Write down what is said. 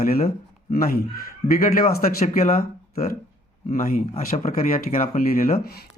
झालेलं नाही. बिघडल्यावर हस्तक्षेप केला तर नाही. अशा प्रकारे या ठिकाणी आपण लिहिलेलं.